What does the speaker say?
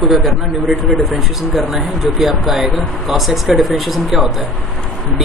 तो क्या करना, न्यूमरेटर का डिफरेंशिएशन करना है, जो कि आपका आएगा cos x का डिफरेंशिएशन क्या होता है,